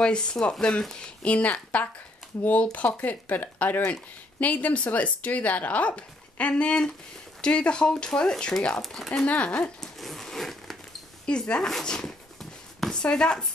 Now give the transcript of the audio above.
Always slot them in that back wall pocket, but I don't need them, so let's do that up and then do the whole toiletry up, and that is that. So that's